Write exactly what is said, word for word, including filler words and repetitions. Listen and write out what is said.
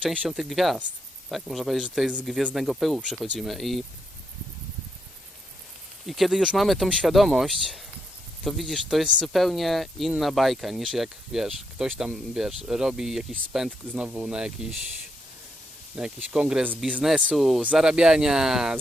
Częścią tych gwiazd. Tak? Można powiedzieć, że to jest z gwiezdnego pyłu przychodzimy i, i kiedy już mamy tą świadomość, to widzisz, to jest zupełnie inna bajka niż jak, wiesz, ktoś tam, wiesz, robi jakiś spęd znowu na jakiś, na jakiś kongres biznesu, zarabiania,